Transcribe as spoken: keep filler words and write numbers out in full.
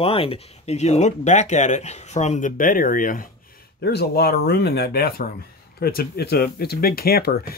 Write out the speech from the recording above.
Find, if you look back at it from the bed area, there's a lot of room in that bathroom. It's a, it's a, it's a big camper.